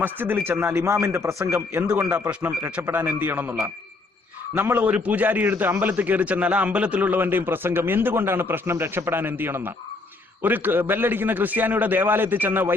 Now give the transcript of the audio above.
മസ്ജിദിൽ ചെന്നാൽ ഇമാമിന്റെ പ്രസംഗം എന്തുകൊണ്ടാ പ്രശ്നം, രക്ഷപ്പെടാൻ എന്ത് ചെയ്യണം എന്നുള്ളതാണ്. നമ്മൾ ഒരു പൂജാരി എടുത്ത് അമ്പലത്തിൽ കയറി ചെന്നാൽ ആ അമ്പലത്തിലുള്ളവന്റെയും പ്രസംഗം എന്തുകൊണ്ടാണ് പ്രശ്നം, രക്ഷപ്പെടാൻ എന്ത് ചെയ്യണമെന്നാണ്. ഒരു ബെല്ലടിക്കുന്ന ക്രിസ്ത്യാനിയുടെ ദേവാലയത്തിൽ ചെന്ന